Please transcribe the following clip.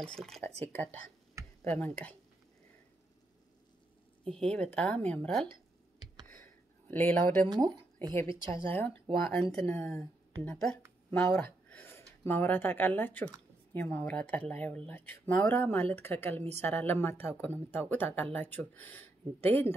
ሲቀዳ በመንቀል ይሄ በጣም ያምራል። ሌላው ደግሞ ይሄ ብቻ ሳይሆን እንትን ነበር ማውራ ታውቃላችሁ? የማውራ ጠላ ይኸውላችሁ። ማውራ ማለት ከቅል የሚሰራ ለማታውቁ ነው፣ የምታውቁ ታውቃላችሁ እንዴ?